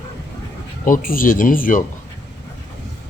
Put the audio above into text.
37'miz yok.